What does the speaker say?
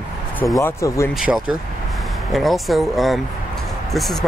So lots of wind shelter. And also, this is my